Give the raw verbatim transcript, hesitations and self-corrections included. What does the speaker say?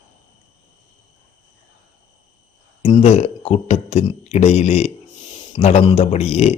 இந்த கூட்டத்தின் இடையிலே நடந்தபடியே.